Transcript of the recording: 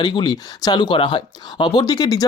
গাড়িগুলি চালু করা হয়। অপরদিকে।